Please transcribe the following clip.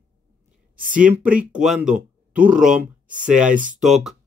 Siempre y cuando tu ROM sea stock.